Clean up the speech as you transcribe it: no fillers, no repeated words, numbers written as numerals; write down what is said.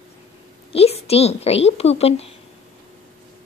You stink. Are you pooping?